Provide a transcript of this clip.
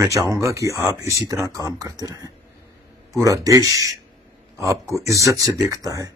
मैं चाहूंगा कि आप इसी तरह काम करते रहें। पूरा देश आपको इज्जत से देखता है।